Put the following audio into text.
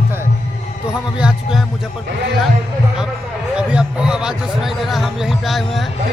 है। तो हम अभी आ चुके हैं मुजफ्फरपुर जिला। अभी आपको आवाज़ जो सुनाई दे रहा है, हम यहीं पे आए हुए हैं।